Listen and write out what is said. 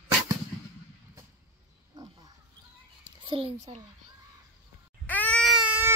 Silencer.